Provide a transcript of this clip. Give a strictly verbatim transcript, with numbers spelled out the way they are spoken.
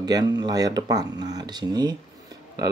Bagian layar depan. Nah, di sini.